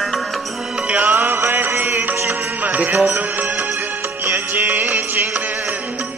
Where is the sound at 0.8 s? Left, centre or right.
Right.